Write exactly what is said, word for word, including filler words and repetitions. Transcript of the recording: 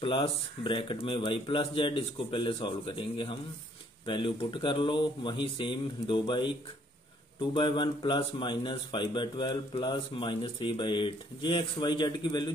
plus bracket में Y plus Z इसको पहले सॉल्व करेंगे हम वैल्यू पुट कर लो वही सेम दो बाई एक two by one plus minus five by twelve plus minus three by eight J x Y Z की वैल्यू।